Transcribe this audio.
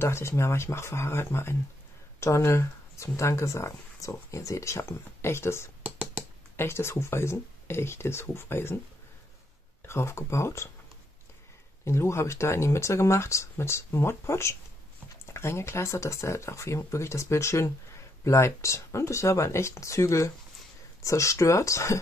Dachte ich mir, aber ich mache für Harald mal ein Journal zum Danke sagen. So, ihr seht, ich habe ein echtes, echtes Hufeisen draufgebaut. Den Lou habe ich da in die Mitte gemacht mit Mod Podge reingekleistert, dass da auch wirklich das Bild schön bleibt. Und ich habe einen echten Zügel zerstört.